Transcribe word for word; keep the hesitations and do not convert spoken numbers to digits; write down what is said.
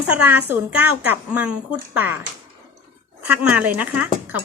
สราศูนย์เก้ากับมังคุดป่า ทักมาเลยนะคะขอบ